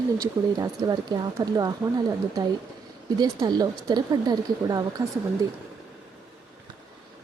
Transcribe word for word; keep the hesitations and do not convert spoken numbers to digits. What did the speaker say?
నుంచి కూడా ఈ రాశుల వారికి ఆఫర్లు, ఆహ్వానాలు అందుతాయి. విదేశాల్లో స్థిరపడడానికి కూడా అవకాశం ఉంది.